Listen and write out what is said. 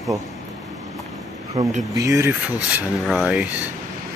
From the beautiful sunrise.